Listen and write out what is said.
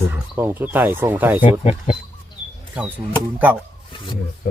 โค้งสุดท้ายโค้งท้ายสุด 9009 เออ